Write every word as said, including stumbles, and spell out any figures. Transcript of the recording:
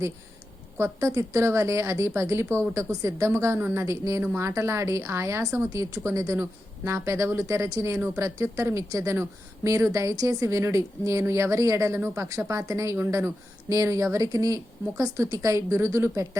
కొత్త తిత్తులవలె అది పగిలిపోవుటకు సిద్ధముగా నున్నది. నేను మాటలాడి ఆయాసము తీర్చుకొనెదను. నా పెదవులు తెరచి నేను ప్రత్యుత్తరమిచ్చెదను. మీరు దయచేసి వినుడి. నేను ఎవరి యెడలను పక్షపాతినై ఉండను. నేను ఎవరికిని ముఖస్తుతికై బిరుదులు పెట్టను.